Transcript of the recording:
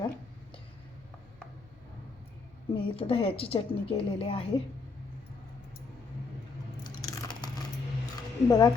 मी इथं दह्याची चटणी केलेली आहे. बघा.